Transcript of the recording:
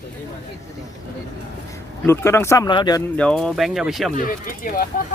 หลุดก็ต้องซ่อมแล้วครับ เดี๋ยวแบงค์จะเอาไปเชื่อมอยู่